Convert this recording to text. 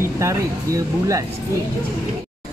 Tarik dia bulat sikit.